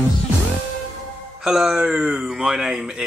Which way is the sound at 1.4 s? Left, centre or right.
Centre.